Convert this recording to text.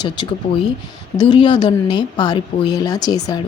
చొచ్చుకుపోయి దుర్యోధనునే పారిపోయేలా చేశాడు.